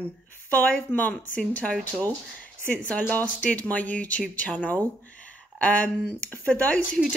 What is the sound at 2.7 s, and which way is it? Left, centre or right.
Speech, left.